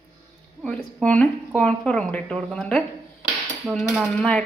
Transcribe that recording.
ഒരു സ്പൂണ് കോൺഫ്ലോറും കൂടി ഇട്ട് കൊടുക്കുന്നുണ്ട്. ഇതൊന്ന് നന്നായിട്ട്.